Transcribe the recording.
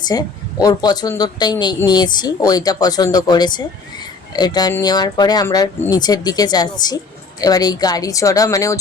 ওর পছন্দটাই নিয়েছি, ও এটা পছন্দ করেছে। এটা নেওয়ার পরে আমরা নিচের দিকে যাচ্ছি। এবার এই গাড়ি চড়া মানে ও।